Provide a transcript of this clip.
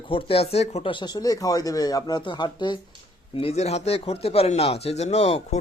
খড়তে আছে, খোটা শেষ হলেই খাওয়াই দেবে। আপনারা তো হাটে নিজের হাতে খড়তে পারেন না, সেই জন্য।